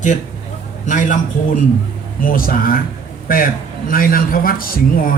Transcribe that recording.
7 นายลำพูนโมสา 8 นายนันทวัฒน์สิงห์งอ